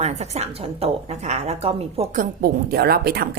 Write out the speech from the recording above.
มาณสัก 3 ช้อนโต๊ะนะคะ แล้วก็มีพวกเครื่องปรุง เดี๋ยวเราไปทำกัน